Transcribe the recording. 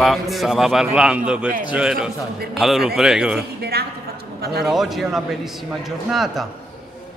Stava parlando, perciò ero. Allora prego. Allora, oggi è una bellissima giornata.